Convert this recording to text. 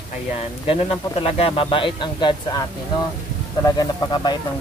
Ayan, ganun lang po talaga, mabait ang God sa atin, no? Talaga napakabait ng